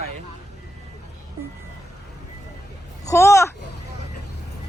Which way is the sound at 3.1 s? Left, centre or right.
Centre.